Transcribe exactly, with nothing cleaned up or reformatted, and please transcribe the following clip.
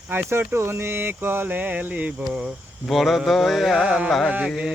আইসো টুনি কলে লিব। বড় দয়া লাগে।